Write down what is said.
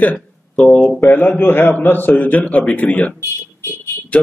है, तो पहला जो है अपना संयोजन अभिक्रिया। जब